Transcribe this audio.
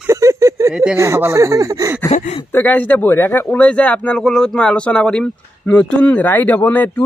এই টেঙা খাব লাগিব। তো গাইজ, এতিয়া বঢ়িয়াকৈ ওলাই যায়, আপোনালোকৰ লগত মই আলোচনা কৰিম নতুন ৰাইড হ'বনে।